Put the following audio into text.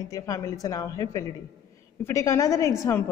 ते फॅमिलीचं नाव आहे Felidae. If you take another example.